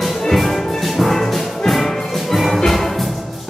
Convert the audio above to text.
(no speech)